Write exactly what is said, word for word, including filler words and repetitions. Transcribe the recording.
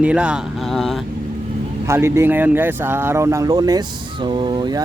Manila. Ah, holiday ngayon guys, ah, araw ng Lunes. So yan.